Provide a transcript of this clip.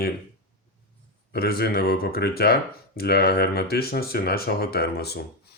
Резинове покриття для герметичності нашого термосу.